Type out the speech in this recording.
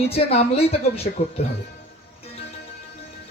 নিচে নামলেই তাকে অভিষেক করতে হবে।